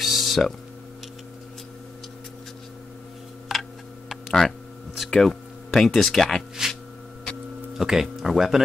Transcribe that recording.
So. Alright, let's go paint this guy. Okay, our weapon